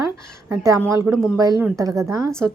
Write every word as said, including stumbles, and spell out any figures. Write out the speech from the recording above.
అంటే అమ్మ వాళ్ళు కూడా ముంబైలోనే ఉంటారు కదా. సో.